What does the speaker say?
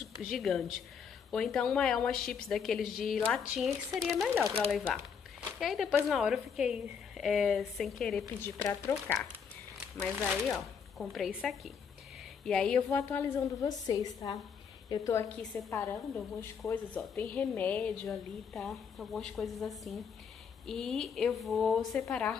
Gigante. Ou então uma Elma Chips daqueles de latinha, que seria melhor pra levar. E aí depois na hora eu fiquei sem querer pedir pra trocar. Mas aí, ó, comprei isso aqui. E aí eu vou atualizando vocês, tá? Eu tô aqui separando algumas coisas, ó. Tem remédio ali, tá? Algumas coisas assim. E eu vou separar.